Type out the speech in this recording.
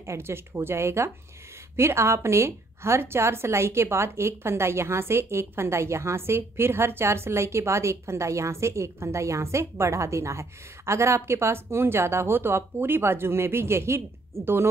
Adjust हो जाएगा। फिर आपने हर 4 सिलाई के बाद एक फंदा यहाँ से, एक फंदा यहाँ से, फिर हर 4 सिलाई के बाद एक फंदा यहाँ से, एक फंदा यहाँ से बढ़ा देना है। अगर आपके पास ऊन ज़्यादा हो तो आप पूरी बाजू में भी यही दोनों।